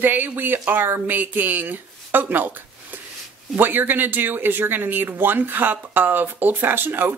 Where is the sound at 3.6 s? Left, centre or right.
Right.